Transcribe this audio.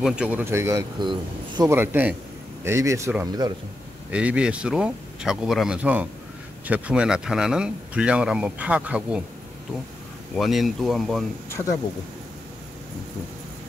기본적으로 저희가 그 수업을 할 때 ABS로 합니다. 그래서 ABS로 작업을 하면서 제품에 나타나는 불량을 한번 파악하고 또 원인도 한번 찾아보고 또.